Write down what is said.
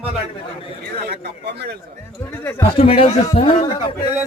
First medals ఇస్తాం.